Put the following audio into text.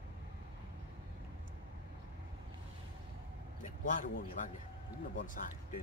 Đẹp quá đúng không nhỉ bác nhỉ? Đúng là bonsai.